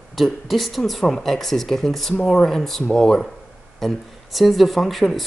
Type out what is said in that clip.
The distance from x is getting smaller and smaller, and since the function is